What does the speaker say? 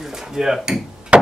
Yeah.